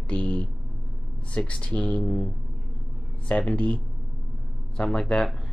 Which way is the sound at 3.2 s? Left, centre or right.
Left.